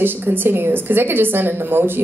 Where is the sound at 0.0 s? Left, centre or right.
Right.